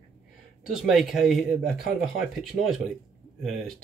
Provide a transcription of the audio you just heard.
It does make a kind of a high-pitched noise when it is